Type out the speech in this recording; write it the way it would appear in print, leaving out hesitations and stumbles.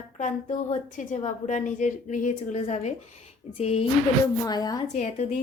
আক্রান্ত হচ্ছে যে বাবুরা নিজের গৃহে চলে যাবে, যে এই হলো মায়া, যে এতদিন।